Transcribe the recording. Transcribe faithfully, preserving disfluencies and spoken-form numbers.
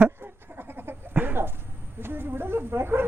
കേട്ടോ? ഇത് വിടല്ലേ, ബ്രേക്ക്.